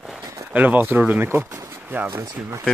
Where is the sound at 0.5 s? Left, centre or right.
Right.